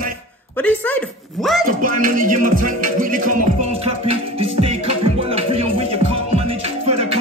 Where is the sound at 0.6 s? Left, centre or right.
Centre.